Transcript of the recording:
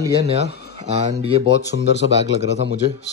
लिया नया, एंड ये बहुत सुंदर सा बैग लग रहा था मुझे।